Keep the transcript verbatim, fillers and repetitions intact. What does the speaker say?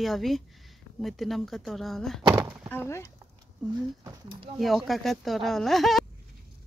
अभी मुतिनम का तोरा वाला। ये ओका का तोरा वाला।